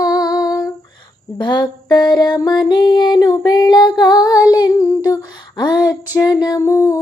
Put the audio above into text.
ಭಕ್ತರ ಮನೆಯನು ಬೆಳಗಾಲೆಂದು ಅಜ್ಜನ.